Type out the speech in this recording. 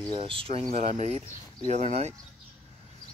The string that I made the other night.